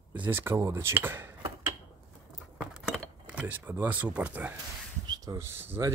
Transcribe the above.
Здесь колодочек. То есть по два суппорта. Что сзади.